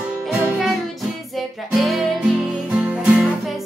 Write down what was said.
Eu quero dizer pra ele que a clima fez.